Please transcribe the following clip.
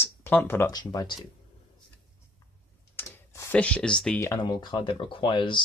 plant production by 2. Fish is the animal card that requires